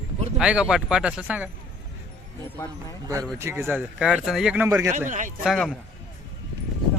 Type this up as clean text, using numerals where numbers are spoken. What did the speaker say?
आहे का पाठ? पाठ असलं सांगा. बरं बरं, ठीक आहे, चालेल, काय अडचण नाही. एक नंबर घेतलाय, सांगा मग.